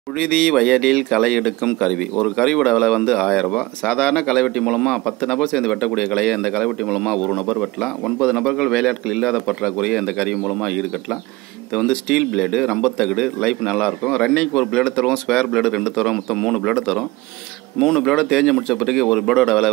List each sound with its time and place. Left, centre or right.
0.1 s a man's voice: centre
0.7 s a man's voice: centre
8.4 s speech: centre
8.6 s a man's voice: centre
17.8 s a man's voice: centre